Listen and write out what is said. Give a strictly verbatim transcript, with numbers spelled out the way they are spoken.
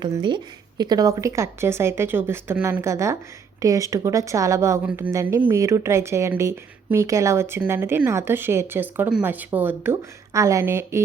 ఉంది. ఇక్కడ ఒకటి కట్ చేసి అయితే చూపిస్తున్నాను కదా, టేస్ట్ కూడా చాలా బాగుంటుందండి. మీరు ట్రై చేయండి. మీకు ఎలా వచ్చిందనేది నాతో షేర్ చేసుకోవడం మర్చిపోవద్దు. అలానే ఈ.